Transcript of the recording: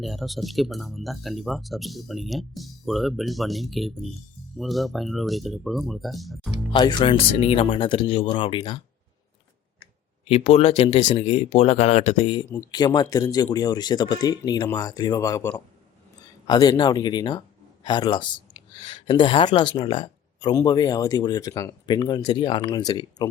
யாராவது சப்ஸ்கிரைப் பண்ணாமல் இருந்தால் கண்டிப்பாக சப்ஸ்கிரைப் பண்ணிங்க. கூடவே பெல் பட்டனையும் கிளிக் பண்ணிங்க. உங்களுக்காக பயனுள்ள வீடியோக்கள் எப்பொழுதும் உங்களுக்காக. ஹாய் ஃப்ரெண்ட்ஸ், இன்றைக்கி நம்ம என்ன தெரிஞ்சுக்க போகிறோம் அப்படின்னா, இப்போ உள்ள ஜென்ரேஷனுக்கு, இப்போ உள்ள காலகட்டத்துக்கு முக்கியமாக தெரிஞ்சிக்கக்கூடிய ஒரு விஷயத்தை பற்றி இன்றைக்கி நம்ம தெளிவாக பார்க்க போகிறோம். அது என்ன அப்படின்னு கேட்டிங்கன்னா, ஹேர் லாஸ். இந்த ஹேர் லாஸ்னால் ரொம்பவே அவதிப்பட்டுக்கிட்டு இருக்காங்க. பெண்களும் சரி, ஆண்களும் சரி. ரொம்ப.